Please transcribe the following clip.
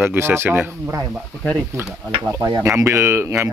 Bagus hasilnya. Murah ya, Mbak, 3.000, Mbak, kalau kelapa yang Ngambil.